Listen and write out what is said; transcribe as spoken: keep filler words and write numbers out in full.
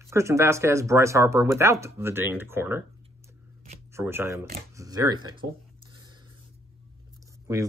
Christian Vasquez, Bryce Harper without the dinged corner, for which I am very thankful. We've